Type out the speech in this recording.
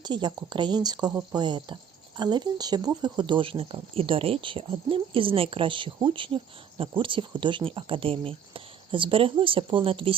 Як українського поета. Але він ще був і художником, і, до речі, одним із найкращих учнів на курсі в художній академії. Збереглося понад